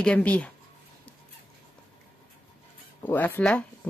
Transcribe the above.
جنبيها وقافلة.